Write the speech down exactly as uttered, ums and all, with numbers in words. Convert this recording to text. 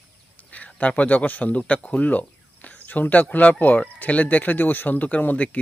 তারপর যখন সন্দুকটা খুললো, সন্দুকটা খোলার পর ছেলে দেখলো যে ওই সন্দুকের মধ্যে কি।